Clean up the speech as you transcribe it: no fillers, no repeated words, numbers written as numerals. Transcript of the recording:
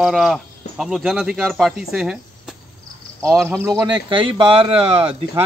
और हम लोग जन अधिकार पार्टी से हैं और हम लोगों ने कई बार दिखाने।